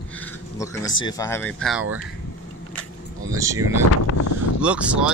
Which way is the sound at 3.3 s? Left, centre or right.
Centre.